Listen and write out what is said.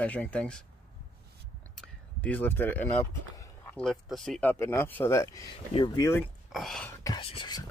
Measuring things. These lift it enough, lift the seat up enough so that you're viewing. Oh gosh, these are so